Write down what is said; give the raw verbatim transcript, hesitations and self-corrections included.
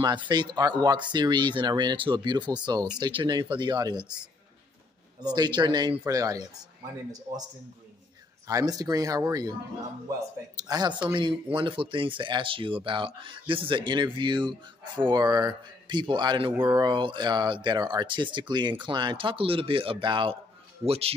My Faith Art Walk series, and I ran into a beautiful soul. State your name for the audience. State your Hello, everyone. name for the audience. My name is Austin Green. Hi, Mister Green. How are you? I'm well, thank you. I have so many wonderful things to ask you about. This is an interview for people out in the world uh, that are artistically inclined. Talk a little bit about what you